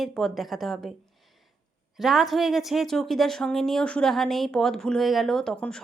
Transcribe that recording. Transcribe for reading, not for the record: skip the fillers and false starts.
পথ দেখাতে হবে। রাত হয়ে গেছে, চৌকিদার সঙ্গে নিয়েও সুরাহা নেই, পথ ভুল হয়ে গেল। তখন।